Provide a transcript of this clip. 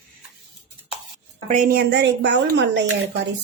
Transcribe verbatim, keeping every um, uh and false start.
આપણે એની અંદર એક બાઉલ મલાઈ એડ કરીશું.